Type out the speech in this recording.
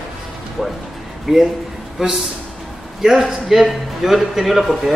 Bueno, bien, pues ya yo he tenido la oportunidad.